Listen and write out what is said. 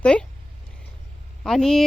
आणि.